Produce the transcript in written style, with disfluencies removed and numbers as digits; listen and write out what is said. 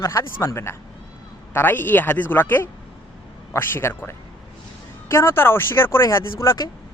হাদিস মানবে না, তারাই এই হাদিসগুলোকে অস্বীকার করে। কেন তারা অস্বীকার করে এই হাদিসগুলোকে?